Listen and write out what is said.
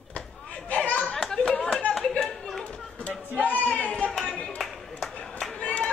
Per, du kan lige så godt begynde nu. Mathias. Hey, jeg er bange. Mere.